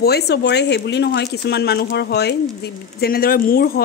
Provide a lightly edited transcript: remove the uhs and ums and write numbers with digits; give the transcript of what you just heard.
চবৰে সেই বুলি নহয়, কিছুমান মানুহৰ হয়, যেনেদৰে মোৰ হয়।